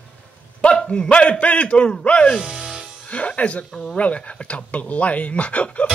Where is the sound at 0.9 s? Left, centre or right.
Left.